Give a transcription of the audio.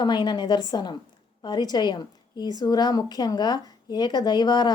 నిదర్శనం. పరిచయం. ఈ సూరా ముఖ్యంగా ఏకదైవారాధన.